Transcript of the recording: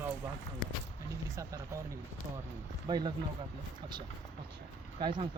गाव, भाग सांगा. निगडी, सातारा, पवार निगडी. पवार. बैलाचं नाव का आपलं? पक्षा. पक्षा. काय सांगता?